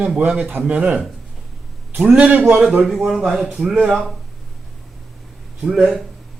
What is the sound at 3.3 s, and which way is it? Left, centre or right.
Speech, centre.